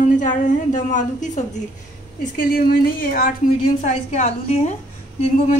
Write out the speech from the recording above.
बनाने जा रहे हैं दम आलू की सब्ज़ी। इसके लिए मैंने ये 8 मीडियम साइज़ के आलू लिए हैं, जिनको मैंने